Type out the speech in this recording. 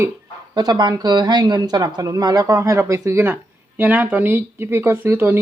รัฐบาลเคยให้เงินสนับสนุนมาแล้วก็ให้เราไปซื้อน่ะ เนี่ยนะตอนนี้ยิปปี้ก็ซื้อตัวนี้